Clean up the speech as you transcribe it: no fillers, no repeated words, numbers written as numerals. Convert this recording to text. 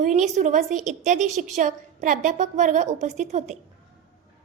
रोहिणी सुरवसे इत्यादी शिक्षक, प्राध्यापक वर्ग उपस्थित होते.